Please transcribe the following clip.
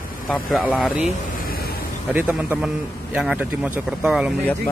Tabrak lari. Jadi teman-teman yang ada di Mojokerto kalau melihat